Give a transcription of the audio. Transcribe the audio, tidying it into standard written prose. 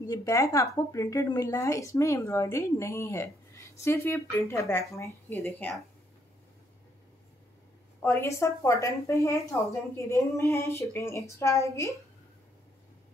ये बैक आपको प्रिंटेड मिल रहा है, इसमें एम्ब्रॉयडरी नहीं है, सिर्फ ये प्रिंट है बैक में। ये देखें आप। और ये सब कॉटन पे है, 1000 की रेंज में है, शिपिंग एक्स्ट्रा आएगी।